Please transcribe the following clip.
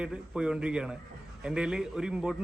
പോയിക്കൊണ്ടിരിക്കുകയാണ്. എന്റെ കയ്യിൽ ഒരു ഇമ്പോർട്ടൻറ്റ്.